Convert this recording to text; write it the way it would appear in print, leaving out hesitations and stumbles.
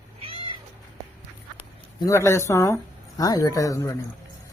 ఎందుకు అట్లా చేస్తున్నాను? ఇవి ఎట్లా చేస్తున్నాను చూడండి.